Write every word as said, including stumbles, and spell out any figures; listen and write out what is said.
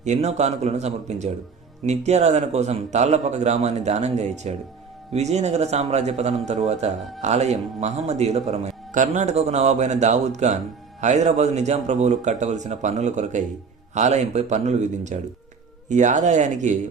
ఎన్నో కానుకలను సమర్పించాడు. నిత్యారాధన కోసం తాళ్లపాక గ్రామాన్ని దానంగా ఇచ్చాడు. విజయనగర సామ్రాజ్య పతనం తరువాత ఆలయం మహమ్మదీయుల పరమైంది. కర్ణాటకకు నవాబైన దావూద్ ఖాన్ హైదరాబాదు నిజాం ప్రభువులకు కట్టవలసిన పన్నుల కొరకై ఆలయంపై పన్నులు విధించాడు. ఈ ఆదాయానికి.